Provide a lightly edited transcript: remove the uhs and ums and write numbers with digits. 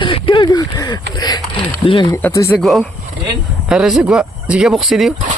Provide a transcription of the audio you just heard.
Gago. Di lang, ato sa gwa oh. Ara sa gwa. Sige, box diyo.